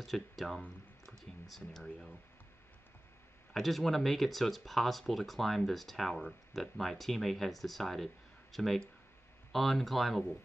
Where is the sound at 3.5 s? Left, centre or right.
Centre.